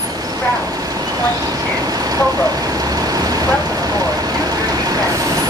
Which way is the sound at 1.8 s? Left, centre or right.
Right.